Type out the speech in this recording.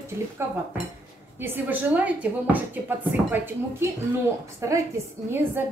Липковатое. Если вы желаете, вы можете подсыпать муки, но старайтесь не